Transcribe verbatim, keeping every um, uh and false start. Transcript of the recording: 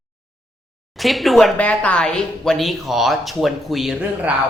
คลิปด่วนแบไต๋วันนี้ขอชวนคุยเรื่องราว